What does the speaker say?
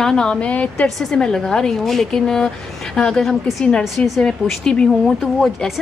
नाम है, इतने अरसे से मैं लगा रही हूँ, लेकिन अगर हम किसी नर्सरी से मैं पूछती भी हूँ तो वो ऐसे।